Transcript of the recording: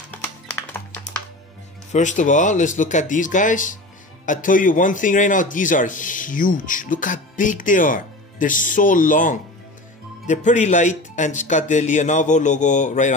First of all, let's look at these guys. I tell you one thing right now, these are huge. Look how big they are. They're so long. They're pretty light and it's got the Leonovo logo right